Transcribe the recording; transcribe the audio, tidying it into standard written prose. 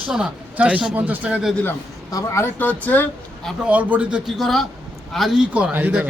না, 450 টাকা দিয়ে দিলাম। তারপর আরেকটা হচ্ছে আপনার অল বডিতে কি করা, আরি করা, এই দেখেন।